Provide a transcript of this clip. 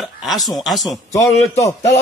आसूं आसूं. चल तो.